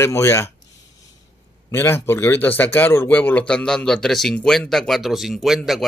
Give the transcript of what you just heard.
Ya. Mira, porque ahorita está caro, el huevo lo están dando a 3.50, 4.50,